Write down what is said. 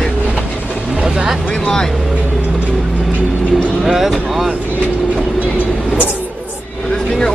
What's that? Clean line. Yeah, that's fine. For this being your